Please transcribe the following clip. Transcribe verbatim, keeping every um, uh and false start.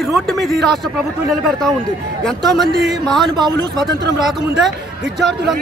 Road మీద ఈ రాష్ట్ర ప్రభుత్వం నిలబెడతా ఉంది. ఎంతో మంది మహానుభావులు స్వతంత్రం రాకముందే విద్యార్థులందరూ.